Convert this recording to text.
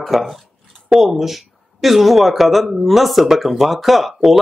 Vaka olmuş. Biz bu vakadan nasıl, bakın vaka, olay.